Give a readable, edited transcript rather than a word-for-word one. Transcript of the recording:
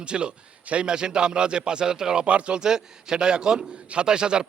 ছিল, সেই মেশিনটা আমরা যে 5,000 টাকার অফার চলছে সেটা এখন 27,000।